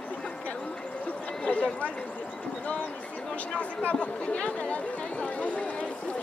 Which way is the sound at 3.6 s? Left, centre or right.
Left.